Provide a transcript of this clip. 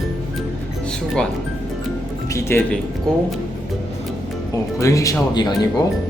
수건, 비데도 있고, 고정식 샤워기가 아니고.